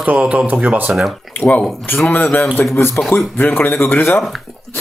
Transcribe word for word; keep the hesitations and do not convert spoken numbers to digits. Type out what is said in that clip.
To, to, tą kiełbasę, nie? Wow, przez moment miałem tak jakby spokój, wziąłem kolejnego gryza.